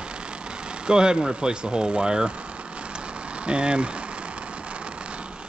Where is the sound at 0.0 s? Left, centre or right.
Centre.